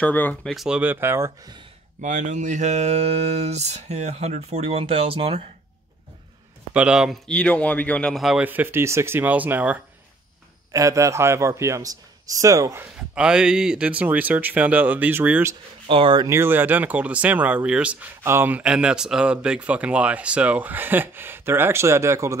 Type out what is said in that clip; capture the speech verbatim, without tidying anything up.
Turbo makes a little bit of power. Mine only has yeah, one hundred forty-one thousand on her. But um, you don't want to be going down the highway fifty, sixty miles an hour at that high of R P Ms. So I did some research, found out that these rears are nearly identical to the Samurai rears, um, and that's a big fucking lie. So they're actually identical to